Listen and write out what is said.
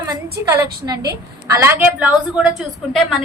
మంచి కలెక్షన్ అండి. అలాగే బ్లౌజ్ కూడా చూసుకుంటే మనకి.